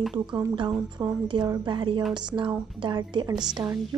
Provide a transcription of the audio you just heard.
To come down from their barriers now that they understand you.